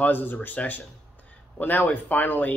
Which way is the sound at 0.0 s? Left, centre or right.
Left.